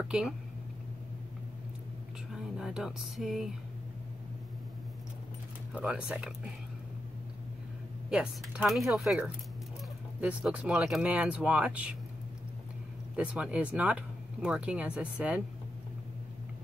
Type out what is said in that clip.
Working. Trying, I don't see. Hold on a second. Yes, Tommy Hilfiger. This looks more like a man's watch. This one is not working, as I said.